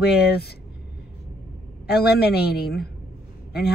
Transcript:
With eliminating and